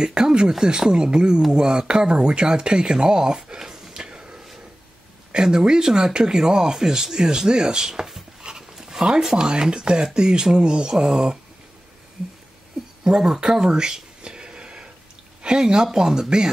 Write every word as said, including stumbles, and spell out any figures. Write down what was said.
It comes with this little blue uh, cover, which I've taken off. And the reason I took it off is, is this. I find that these little uh, rubber covers hang up on the bench.